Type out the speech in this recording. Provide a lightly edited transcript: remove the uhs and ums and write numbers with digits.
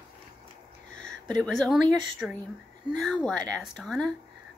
But it was only a stream. Now what? Asked Anna.